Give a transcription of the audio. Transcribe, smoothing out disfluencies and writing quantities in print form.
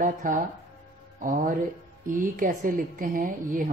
था और ई कैसे लिखते हैं ये।